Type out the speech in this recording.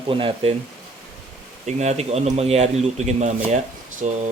Po natin. Tingnan natin kung ano mangyari luto mamaya. So,